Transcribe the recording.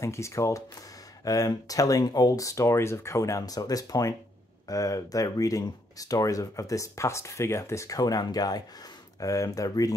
Think he's called, telling old stories of Conan. So at this point, they're reading stories of this past figure, this Conan guy. They're reading